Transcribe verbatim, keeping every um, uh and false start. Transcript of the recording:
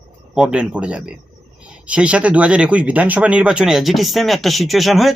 Problem পড়ে যাবে। সেই সাথে দু হাজার একুশ বিধানসভা নির্বাচনে as it is same একটা সিচুয়েশান হয়েছে।